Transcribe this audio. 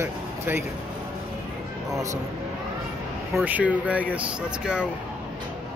Take it. Awesome. Horseshoe Vegas, let's go.